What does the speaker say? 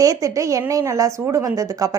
சேர்த்துட்டு எண்ணெய் நல்லா சூடு வந்ததுக்கப்புறம்.